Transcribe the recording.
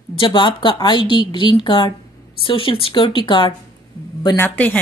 जब आपका ID, green card, social security card बनाते हैं।